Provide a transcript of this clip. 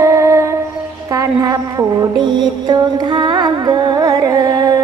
Kanha फोडीतो घागर.